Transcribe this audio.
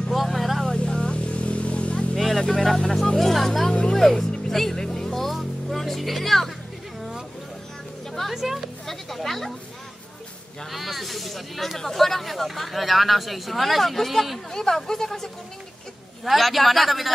Bawang merah banyak. Nih lagi merah panas. Ini bagus, ini bisa dilem nih. Oh, kurang di sini ya. Coba. Bagus ya. Udah ditempel tuh. Jangan lemes, itu bisa dilem. Ada apa-apa dah, ada apa-apa. Ya, jangan langsung sini. Mana sini? Ini bagus ya, kasih kuning dikit. Ya, di mana tapi?